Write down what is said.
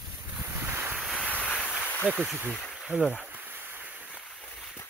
Eccoci qui. Allora,